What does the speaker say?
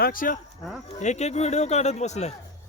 अक्षय, एक एक व्हिडिओ काढत बसलाय.